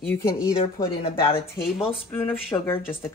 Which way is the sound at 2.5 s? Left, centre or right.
Centre.